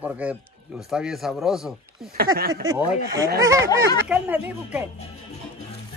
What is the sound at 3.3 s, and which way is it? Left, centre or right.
Speech, centre.